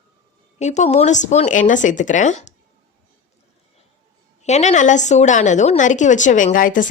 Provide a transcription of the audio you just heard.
இப்போ 3 ஸ்பூன் எண்ணெய் சேர்த்துக்கிறேன். எண்ணெய் நல்லா சூடானதும் நறுக்கி வச்ச வெங்காயத்தை